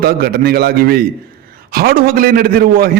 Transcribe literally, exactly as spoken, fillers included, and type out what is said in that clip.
ಘಟನೆಗಳಾಗಿವೆ. ಹಾಡು ಹಗಲೇ ನಡೆದಿರುವ.